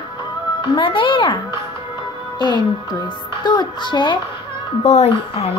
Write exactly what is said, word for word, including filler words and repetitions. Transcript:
madera. En tu estuche voy a